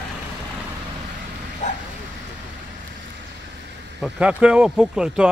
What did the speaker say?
Pa kako je ovo puklo? Je to